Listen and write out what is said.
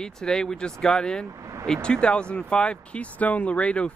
Today we just got in a 2005 Keystone Laredo.